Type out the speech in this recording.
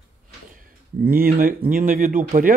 Не наведу порядок.